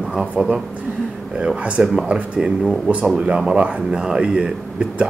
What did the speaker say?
المحافظة، وحسب معرفتي أنه وصل إلى مراحل نهائية.